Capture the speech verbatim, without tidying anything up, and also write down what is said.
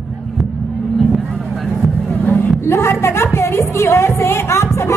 Lohardaga Paris की ओर से आप सभी।